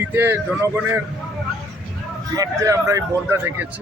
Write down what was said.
জনগণের স্বার্থে আমরা এই বনটা দেখেছি।